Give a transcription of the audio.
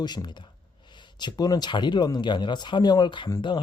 세우십니다. 직분은 자리를 얻는 게 아니라 사명을 감당하는.